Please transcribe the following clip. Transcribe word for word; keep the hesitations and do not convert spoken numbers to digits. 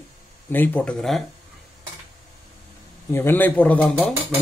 நெய் போட்டுக்கிறேன். நீங்கள் வெண்ணெய் போடுறதா இருந்தாலும்.